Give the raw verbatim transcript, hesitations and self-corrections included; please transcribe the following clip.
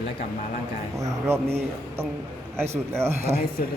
และกลับมาร่างกาย โอ้ยรอบนี้ต้องให้สุดแล้ว ต้องให้สุด